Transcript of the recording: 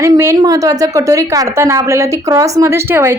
आणि मेन महत्त्वाचं, कटोरी काढताना आपल्याला ती क्रॉसमध्येच ठेवायची.